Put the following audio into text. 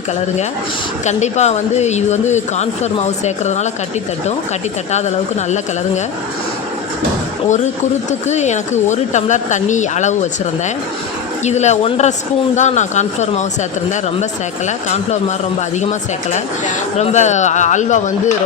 கிளறுங்க. கண்டிப்பாக வந்து இது வந்து கார்ன்ஃப்ளவர் மாவு சேர்க்குறதுனால கட்டி தட்டும். கட்டி தட்டாத அளவுக்கு நல்லா கிளறுங்க. ஒரு குருத்துக்கு எனக்கு ஒரு டம்ளர் தண்ணி அளவு வச்சுருந்தேன். இதில் 1.5 ஸ்பூன் தான் நான் கார்ன்ஃப்ளவர் மாவு சேர்த்துருந்தேன். ரொம்ப சேர்க்கலை. கார்ன்ஃப்ளவர் மாவு ரொம்ப அதிகமாக சேர்க்கலை. ரொம்ப அல்வா வந்து.